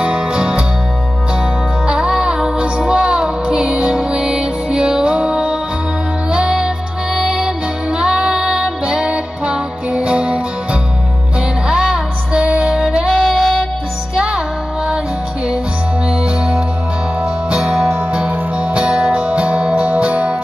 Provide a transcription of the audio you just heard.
I was walking with your left hand in my back pocket, and I stared at the sky while you kissed me.